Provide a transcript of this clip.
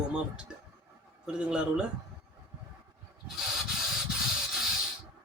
விட்டுட்டேன். புரியுதுங்களா ரூலை?